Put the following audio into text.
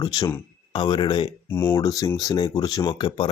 കുറിച്ചും അവരുടെ മൂഡ് സ്വിങ്സിനെ കുറിച്ചുമൊക്കെ.